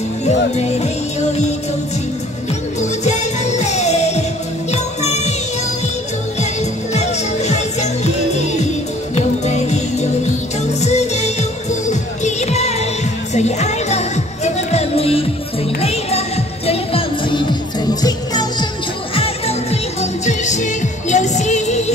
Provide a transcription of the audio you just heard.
有没有一种情永不见眼泪？有没有一种缘来生还相遇？有没有一种思念永不疲惫？所以爱了就会分离，所以累了就要放弃，所以情到深处，爱到最后只是游戏。